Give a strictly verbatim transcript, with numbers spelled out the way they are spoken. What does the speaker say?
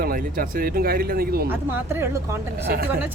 അതിൽ ചർച്ച ചെയ്തിട്ടും കാര്യമില്ലെന്ന് എനിക്ക് തോന്നുന്നു. അത് മാത്രമേ ഉള്ളൂ കോണ്ടന്റ്. ശരിക്കും പറഞ്ഞാൽ.